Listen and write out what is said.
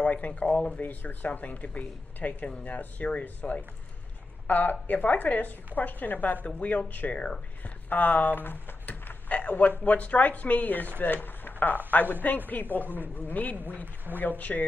I think all of these are something to be taken seriously. If I could ask you a question about the wheelchair, what strikes me is that I would think people who need wheelchairs.